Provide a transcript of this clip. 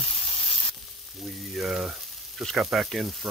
We just got back in